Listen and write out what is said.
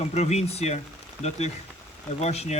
Prowincję, do tych właśnie.